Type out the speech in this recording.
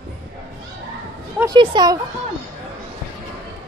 Watch yourself.